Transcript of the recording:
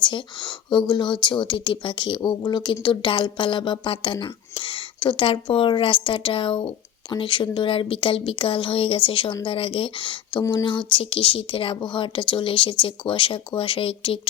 ওগুলো হচ্ছে অতিথি পাখি, ওগুলো কিন্তু ডালপালা বা পাতা না। তো তারপর রাস্তাটাও অনেক সুন্দর, আর বিকাল বিকাল হয়ে গেছে সন্ধ্যার আগে, তো মনে হচ্ছে কি শীতের আবহাওয়াটা চলে এসেছে, কুয়াশা কুয়াশা একটু একটু।